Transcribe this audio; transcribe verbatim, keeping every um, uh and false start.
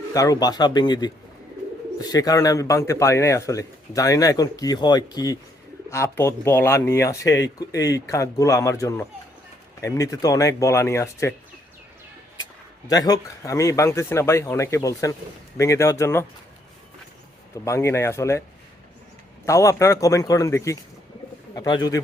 কারো বাসা ভেঙে দিই, তো সে কারণে আমি ভাঙতে পারি নাই আসলে। জানি না এখন কি হয়, কি আপদ বলা নিয়ে আসে এই এই কাকগুলো আমার জন্য। এমনিতে তো অনেক বলা নিয়ে আসছে। যাই হোক, আমি ভাঙতেছি না ভাই, অনেকে বলছেন ভেঙে দেওয়ার জন্য, তো ভাঙি নাই আসলে। তাও আপনারা কমেন্ট করেন দেখি, আপনারা যদি।